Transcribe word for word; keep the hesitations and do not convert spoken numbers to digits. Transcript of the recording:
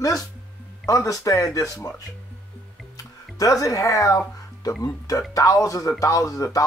Let's understand this much. Does it have the, the thousands and thousands and thousands?